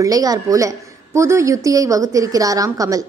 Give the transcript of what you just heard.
பிள்ளையார் போல புது யுத்தியை வகுத்திருக்கிறாராம் கமல்.